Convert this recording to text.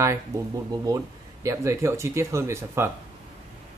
4444 để em giới thiệu chi tiết hơn về sản phẩm.